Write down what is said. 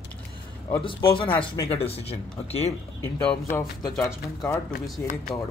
This person has to make a decision, okay? In terms of the Judgment card, do we see any third